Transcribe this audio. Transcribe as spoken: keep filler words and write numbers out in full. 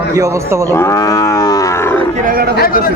কি অবস্থা বলো? কেনাকাটা।